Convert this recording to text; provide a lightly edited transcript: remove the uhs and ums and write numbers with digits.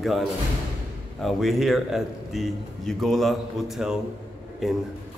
Ghana. We're here at the Ugola Hotel in